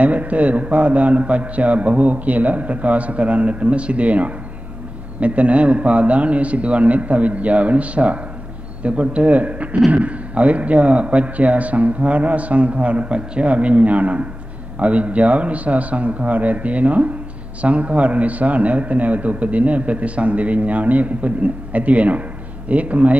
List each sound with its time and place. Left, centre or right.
0.0 s a man's voice: right